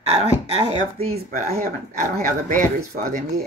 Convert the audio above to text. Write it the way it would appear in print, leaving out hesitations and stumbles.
I have these, but I don't have the batteries for them yet.